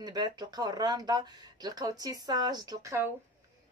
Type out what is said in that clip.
النبات، تلقاو الراندا، تلقاو tissage، تلقاو.